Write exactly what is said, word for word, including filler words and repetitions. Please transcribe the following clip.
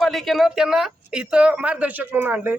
पालिकेनं त्यांना इथं मार्गदर्शक म्हणून आणले.